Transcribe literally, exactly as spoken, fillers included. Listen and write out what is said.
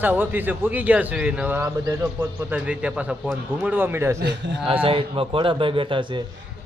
ઓફિસે પૂગી ગયા છે ને હવે આ બધા તો પોતપોતાની રીતે પાછા ફોન ઘુમડવા મળ્યા છે. આ સાઈડમાં ખોડાભાઈ બેઠા છે.